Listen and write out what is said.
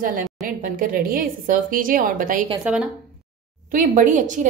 Lemonade बनकर ready है। इसे सर्व कीजिए और बताइए कैसा बना। तो ये बड़ी अच्छी।